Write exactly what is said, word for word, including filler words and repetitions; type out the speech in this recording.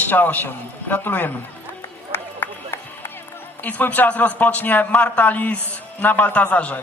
Osiem. Gratulujemy. I swój przejazd rozpocznie Marta Lis na Baltazarze.